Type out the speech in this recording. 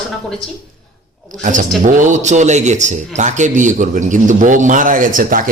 করেছি। আচ্ছা, বউ চলে গেছে তাকে বিয়ে করবেন, কিন্তু বউ মারা গেছে তাকে।